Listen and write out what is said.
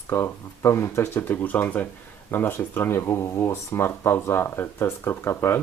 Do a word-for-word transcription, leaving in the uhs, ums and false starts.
W pełnym teście tych urządzeń na naszej stronie w w w kropka smartpauzatest kropka p l.